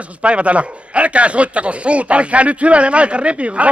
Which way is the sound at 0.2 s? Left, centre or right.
Right.